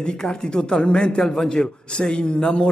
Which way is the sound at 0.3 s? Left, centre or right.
Centre.